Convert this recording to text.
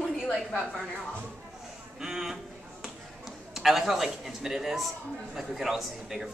What do you like about Varner Hall? I like how intimate it is. Like we could always use a bigger.